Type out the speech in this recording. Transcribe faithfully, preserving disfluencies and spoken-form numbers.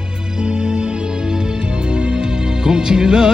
Quand il a